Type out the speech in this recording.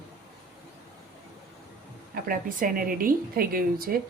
આપણા પીસાઈને રેડી થઈ ગયું છે.